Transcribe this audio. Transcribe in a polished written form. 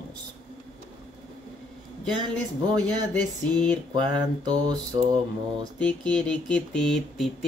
Ya les voy a decir cuántos somos. Tiquiriquiti.